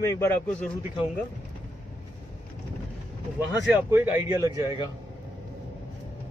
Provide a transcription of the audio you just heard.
मैं एक बार आपको ज़रूर दिखाऊंगा, तो वहाँ से आपको एक आइडिया लग जाएगा।